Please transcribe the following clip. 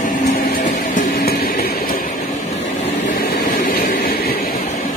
(no speech)